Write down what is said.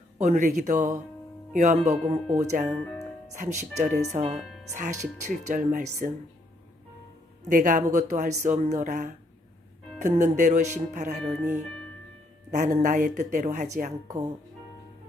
오늘의 기도 요한복음 5장 30절에서 47절 말씀. 내가 아무것도 할 수 없노라. 듣는 대로 심판하노니 나는 나의 뜻대로 하지 않고.